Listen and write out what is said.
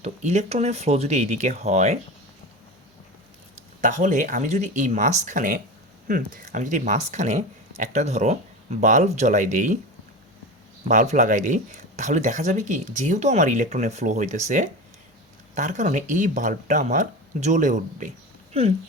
তো ইলেকট্রনের ফ্লো যদি এইদিকে হয়, তাহলে আমি যদি এই মাঝখানে, আমি যদি মাঝখানে একটা ধরো বাল্ব জ্বলাই দেই, বাল্ব লাগাই দেই, তাহলে দেখা যাবে কি, যেহেতু আমার ইলেকট্রনের ফ্লো হইতেছে, তার কারণে এই বাল্বটা আমার জ্বলে উঠবে।